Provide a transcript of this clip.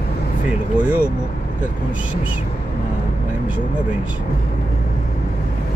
فيه الغيوم وكتكون الشمس، المهم الجو ما باينش.